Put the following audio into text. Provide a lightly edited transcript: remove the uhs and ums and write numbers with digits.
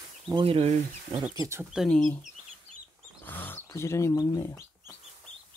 모이를 이렇게 줬더니 막 부지런히 먹네요.